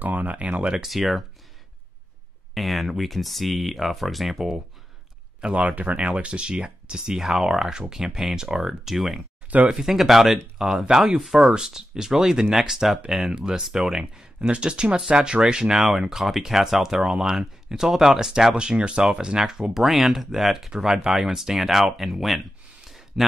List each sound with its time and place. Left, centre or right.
0.0 s speech: right
0.8 s speech: centre
2.5 s speech: centre
5.9 s speech: right
7.1 s speech: centre
9.7 s speech: centre
9.9 s speech: centre
14.5 s speech: right
18.6 s speech: right; by 20.7 s centre
20.7 s speech: centre
22.8 s a sound: centre